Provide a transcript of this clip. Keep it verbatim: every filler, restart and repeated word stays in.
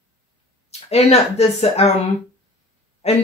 In this um.